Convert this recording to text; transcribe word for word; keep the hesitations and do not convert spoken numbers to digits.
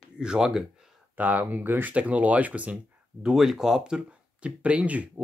joga, tá? Um gancho tecnológico assim do helicóptero que prende.